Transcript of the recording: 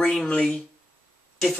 Extremely difficult.